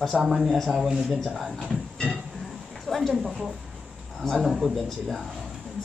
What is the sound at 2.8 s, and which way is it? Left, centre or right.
A woman's voice, centre.